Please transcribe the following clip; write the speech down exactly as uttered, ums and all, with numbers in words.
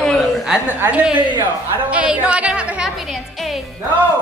Whatever. End the, end the video. I don't. Hey, no, I gotta have a happy dance. Hey. No.